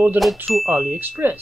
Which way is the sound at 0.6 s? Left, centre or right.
Right.